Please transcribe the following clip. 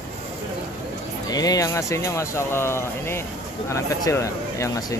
Ini yang ngasihnya Masya Allah, ini anak kecil ya yang ngasih.